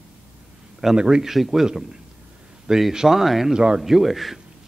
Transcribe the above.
and the Greeks seek wisdom. The signs are Jewish.